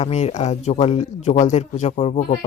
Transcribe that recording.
আমি জোগালদের পূজা করব। গোপাল।